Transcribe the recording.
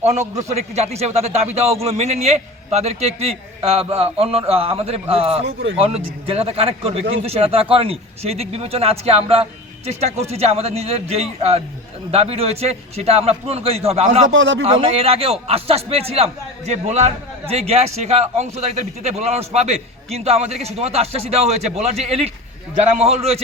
অনগ্রসর একটি জাতি হিসেবে তাদের দাবি দাওয়াগুলো মেনে নিয়ে তাদেরকে একটি অন্য আমাদের অন্য জেলাতে কানেক্ট করবে, কিন্তু সেটা তারা করেনি। সেই দিক বিবেচনা আজকে আমরা চেষ্টা করছি যে আমাদের নিজেদের যেই দাবি রয়েছে সেটা আমরা পূরণ করে দিতে হবে। আমরা এর আগেও আশ্বাস পেয়েছিলাম যে ভোলার যে গ্যাস সেটা অংশদারিত্বের ভিত্তিতে ভোলার মানুষ পাবে, কিন্তু আমাদেরকে শুধুমাত্র আশ্বাসই দেওয়া হয়েছে। ভোলার যে এলিট যারা মহল রয়েছে।